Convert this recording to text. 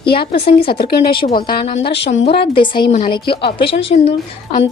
या प्रसंगी सतर्क इंडियाशी बोलताना आमदार शंभूराज देसाई म्हणाले की ऑपरेशन सिंदूर.